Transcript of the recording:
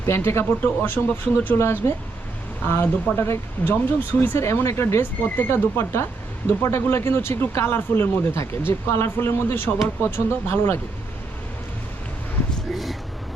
প্যান্টের কাপড়টা অসম্ভব সুন্দর চলে আসবে। আর দোপাট্টাটা জমজম সুইসের এমন একটা ড্রেস, প্রত্যেকটা দোপাট্টাগুলো কিন্তু হচ্ছে একটু কালারফুলের মধ্যে থাকে, যে কালারফুলের মধ্যে সবার পছন্দ, ভালো লাগে।